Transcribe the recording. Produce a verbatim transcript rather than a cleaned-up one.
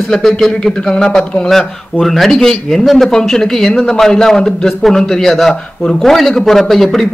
சில பேர் கேள்வி கேட்டிருக்காங்கன்னா பாத்துக்கோங்களேன், ஒரு நடிகை எந்தெந்த ஃபங்க்ஷனுக்கு எந்தெந்த மாதிரிலாம் வந்து ட்ரெஸ் போடணும்னு தெரியாதா? ஒரு கோயிலுக்கு போறப்ப எப்படி